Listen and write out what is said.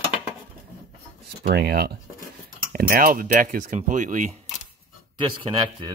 spring out. And now the deck is completely disconnected.